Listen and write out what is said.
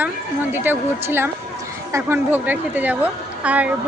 মন্দিরটা ঘুরছিলাম, এখন ভোগটা খেতে যাব। আর।